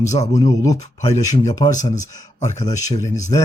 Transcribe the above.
Abone olup paylaşım yaparsanız arkadaş çevrenizle.